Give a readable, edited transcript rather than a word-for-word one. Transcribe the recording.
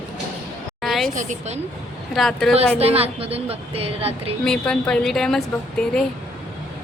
कधी पण. रात्र फर्स्ट टाइम झाली. आतमधून बघते रात्री. मी पण पहिली टाइमच बघते रे.